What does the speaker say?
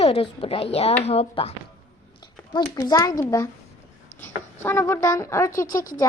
Buraya hoppa. Ay, güzel gibi. Sonra buradan örtüyü çekeceğim.